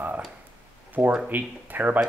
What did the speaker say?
4 8 terabyte